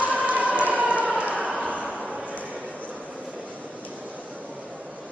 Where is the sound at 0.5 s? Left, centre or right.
Right.